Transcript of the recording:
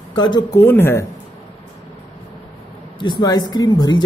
का जो कोन है जिसमें आइसक्रीम भरी।